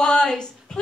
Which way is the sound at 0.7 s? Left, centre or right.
Centre.